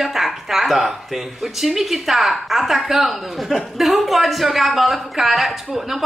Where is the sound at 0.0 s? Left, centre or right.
Centre.